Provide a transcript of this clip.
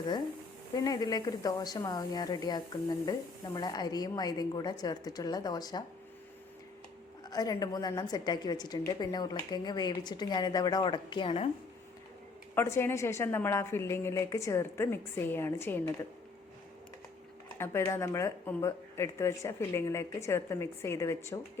പിന്നെ ഇതിലേക്കൊരു ദോശ മാവ് ഞാൻ റെഡിയാക്കുന്നുണ്ട്. നമ്മൾ അരിയും മൈദയും കൂടെ ചേർത്തിട്ടുള്ള ദോശ 2-3 എണ്ണം സെറ്റാക്കി വെച്ചിട്ടുണ്ട്. പിന്നെ ഉരുളക്കിഴങ്ങ് വേവിച്ചിട്ട് ഞാനിതവിടെ ഉടക്കുകയാണ്. ഉടച്ചതിന് ശേഷം നമ്മൾ ആ ഫില്ലിങ്ങിലേക്ക് ചേർത്ത് മിക്സ് ചെയ്യുകയാണ് ചെയ്യുന്നത്. അപ്പോൾ ഇതാ നമ്മൾ മുമ്പ് എടുത്തു വെച്ച ഫില്ലിങ്ങിലേക്ക് ചേർത്ത് മിക്സ് ചെയ്ത് വെച്ചു.